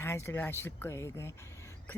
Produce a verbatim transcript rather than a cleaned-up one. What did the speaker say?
다들 아실 거예요. 이게.